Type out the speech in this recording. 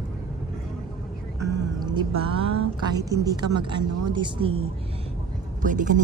Di ba? Kahit hindi ka mag-ano, Disney, pwede ka na.